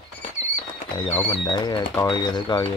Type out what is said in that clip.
Theo dõi mình để coi thử coi.